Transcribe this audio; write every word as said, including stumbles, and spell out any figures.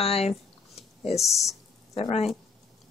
Is, is that right?